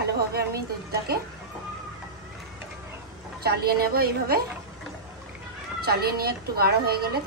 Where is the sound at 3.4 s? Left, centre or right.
Right.